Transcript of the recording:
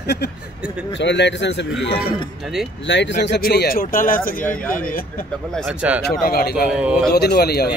चलो लाइसेंस भी लिया है। हाँ जी, लाइसेंस भी लिया है। छोटा लाइसेंस भी लिया है। Double licence. अच्छा, छोटा गाड़ी का वो 2 दिन वाली है।